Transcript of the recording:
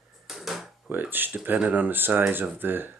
which, depending on the size of the